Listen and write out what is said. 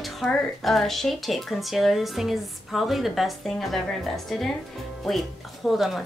Tarte Shape Tape Concealer. This thing is probably the best thing I've ever invested in. Wait, hold on one.